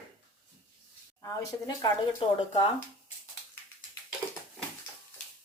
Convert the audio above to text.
ആവശ്യത്തിന് കടുകിട്ട് കൊടുക്കാം.